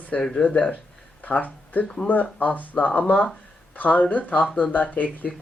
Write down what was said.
Sırrıdır. Tarttık mı asla ama Tanrı tahtında teklik.